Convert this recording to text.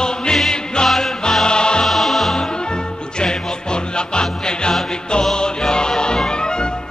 Un himno al mar, luchemos por la patria y la victoria.